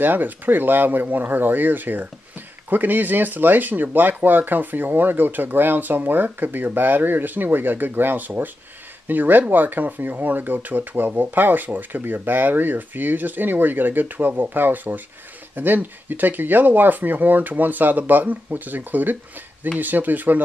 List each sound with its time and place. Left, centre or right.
0.0 s speech: right